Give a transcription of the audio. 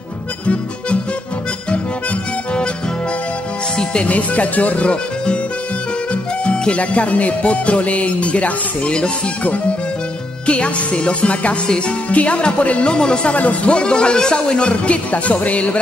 Si tenés cachorro, que la carne potro le engrase el hocico, que hace los macases, que abra por el lomo los ábalos gordos alzao en horqueta sobre el brazo.